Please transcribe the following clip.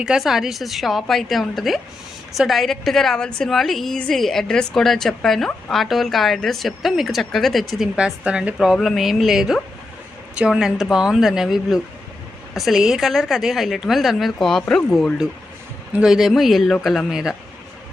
ఇంకా సారీస్ షాప్ అయితే ఉంటుంది. సో డైరెక్ట్గా రావాల్సిన వాళ్ళు ఈజీ అడ్రస్ కూడా చెప్పాను. ఆటోలకి ఆ అడ్రస్ చెప్తే మీకు చక్కగా తెచ్చి దింపేస్తానండి, ప్రాబ్లం ఏమి లేదు. చూడండి ఎంత బాగుందో నేవీ బ్లూ. అసలు ఏ కలర్కి అదే హైలైట్. మళ్ళీ దాని మీద కాపర్, గోల్డ్. ఇంకో ఇదేమో ఎల్లో కలర్ మీద.